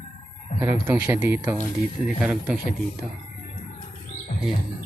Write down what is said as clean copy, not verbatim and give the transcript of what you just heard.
Karugtong siya dito, dito, karugtong siya dito. Ayan.